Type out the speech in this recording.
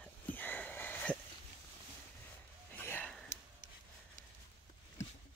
Yeah.